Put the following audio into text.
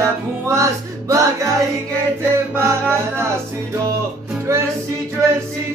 ბუას მაგაიკეთებ ბაღანასირო. ჩვენსი.